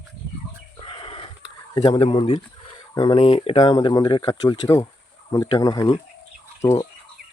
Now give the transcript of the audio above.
এই যে আমাদের মন্দির, মানে এটা আমাদের মন্দিরের কাজ চলছে, তো মন্দিরটা এখনও হয়নি। তো।